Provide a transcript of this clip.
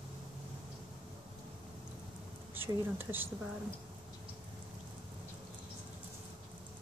Make sure you don't touch the bottom.